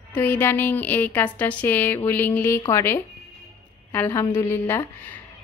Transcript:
তো ইদানিং এই কাজটা সে উইলিংলি করে, আলহামদুলিল্লাহ।